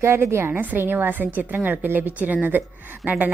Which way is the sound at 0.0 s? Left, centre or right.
Right.